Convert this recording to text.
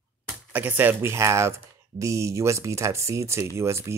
Like I said, we have the USB Type-C to USB